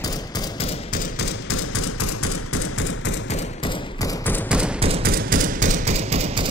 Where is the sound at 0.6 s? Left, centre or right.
Centre.